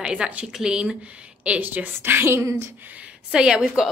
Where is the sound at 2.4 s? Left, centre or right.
Right.